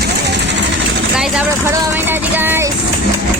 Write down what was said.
Guys, આપણે ફરવા માંડ્યા છીએ ગાઈસ.